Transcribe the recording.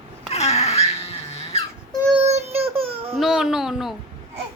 No, no, no.